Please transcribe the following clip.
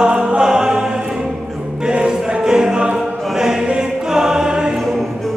Kestä kerran, nelikkain.